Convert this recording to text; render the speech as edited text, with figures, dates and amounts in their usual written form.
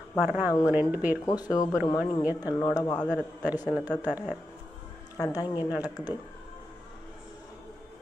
வர்ற அவங்க ரெண்டு பேருக்கும் சிவபெருமான் இங்கே தன்னோட வாத தரிசனத்தை தரார். அதுதான் இங்கே நடக்குது.